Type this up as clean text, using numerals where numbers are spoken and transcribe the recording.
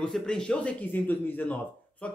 Você preencheu os requisitos em 2019, só